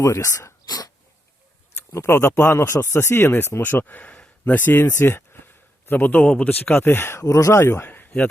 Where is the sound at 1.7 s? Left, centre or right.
Left.